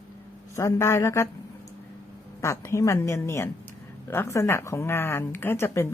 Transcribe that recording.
ซ่อนได้แล้วก็ ตัดให้มันเนียนๆ ลักษณะของงานก็จะเป็น